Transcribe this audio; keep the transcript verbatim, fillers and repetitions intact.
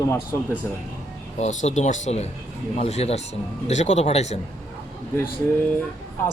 মাস চলতেছে ভাই। ও, চোদ্দ মাস চলে মালয়েশিয়াতে আসছেন। দেশে কত পাঠাইছেন? দেশে।